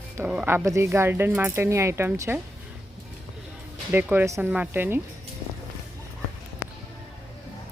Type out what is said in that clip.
તો આ બધી ગાર્ડન માટેની આઈટમ છે, ડેકોરેશન માટેની.